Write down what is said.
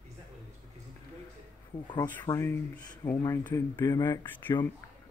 Four cross frames, all mountain, BMX, jump.